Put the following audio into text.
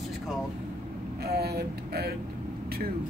This is called? Two.